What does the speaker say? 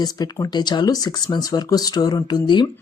చేసి పెట్టుకుంటే చాలు, 6 మంత్స్ వరకు స్టోర్ ఉంటుంది.